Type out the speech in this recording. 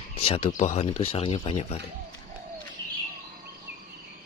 Satu pohon itu sarangnya banyak banget.